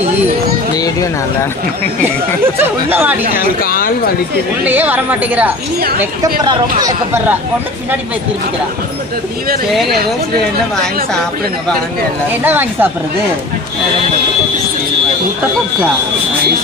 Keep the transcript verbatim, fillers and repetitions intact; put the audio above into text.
Video நல்லா. உள்ள வாடி. என் கால் வலிக்குது. உள்ளேயே வர மாட்டேங்கிறா. வெக்கப்படுறா, ரொம்ப வெக்கப்படுறா. ஒண்ணு பின்னாடி போய் திரும்பிக்கிறா. சரி, ஏதோ என்ன வாங்கி சாப்பிடுங்க, வாங்க எல்லாரும். என்ன வாங்கி சாப்பிடுறது? முட்டை பப்ஸா?